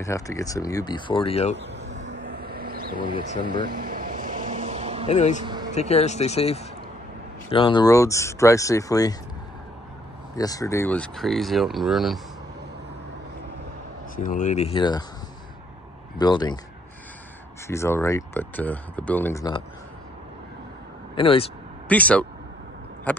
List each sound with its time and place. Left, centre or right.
0.0 s speech: centre
2.0 s vehicle: right
5.0 s speech: left
5.4 s a sound: centre
5.8 s speech: left
10.3 s speech: centre
14.1 s speech: left
16.2 s speech: centre
17.6 s speech: centre
21.1 s speech: centre
21.8 s speech: centre
23.1 s a sound: centre